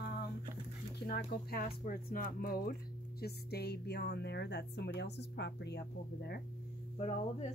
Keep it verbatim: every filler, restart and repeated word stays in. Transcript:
Um, you cannot go past where it's not mowed. Just stay beyond there. That's somebody else's property up over there. But all of this.